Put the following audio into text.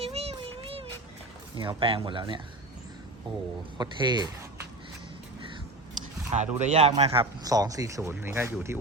นี่เขาแปลงหมดแล้วเนี่ย โอ้โหโคตรเท่ หาดูได้ยากมากครับ 240 นี่ก็อยู่ที่